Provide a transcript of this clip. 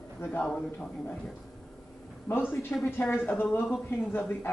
Zaghawa they're talking about here. Mostly tributaries of the local kings of the